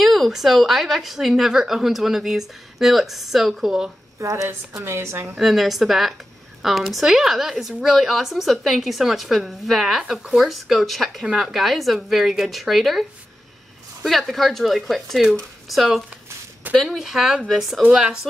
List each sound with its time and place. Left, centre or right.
0.0 s speech: centre
4.2 s a woman's voice: right
5.4 s speech: centre
14.0 s speech: centre